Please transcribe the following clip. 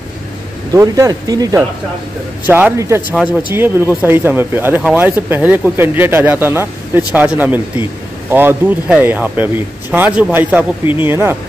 2 litre, 3 litre, 4 litre छाछ बची है बिल्कुल सही समय पे। अरे हमारे से पहले कोई कैंडिडेट आ जाता ना तो छाछ ना मिलती। और दूध है यहाँ पे अभी। छाछ जो भाई साहब को पीनी है ना।